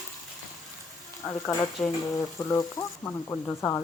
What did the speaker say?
అది colour change అయ్యేలోపు మనం కొంచెం సాల్ట్.